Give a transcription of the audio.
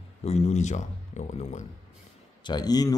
여기 눈이죠. 요거 눈은. 자, 이